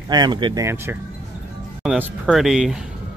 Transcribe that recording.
I am a good dancer. On this pretty